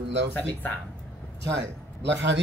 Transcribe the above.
แล้ว ZX 3 ใช่ ราคานี้